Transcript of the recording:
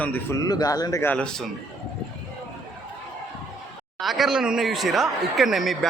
ఉంది, ఫుల్ గాలి అంటే గాలి వస్తుంది. ఆకర్లను ఉన్న చూసిరా, ఇక్కడనే మీ.